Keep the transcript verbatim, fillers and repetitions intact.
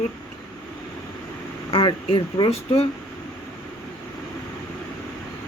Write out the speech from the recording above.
আর এর প্রস্থ।